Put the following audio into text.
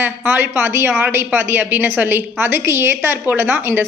ஆள் பாதி ஆடை பாதி அப்படின்னு சொல்லி அதுக்கு ஏத்தாற் போல தான் இந்த.